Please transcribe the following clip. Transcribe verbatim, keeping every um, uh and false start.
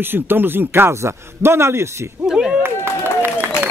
Sintamos em casa. Dona Alice. Muito bem.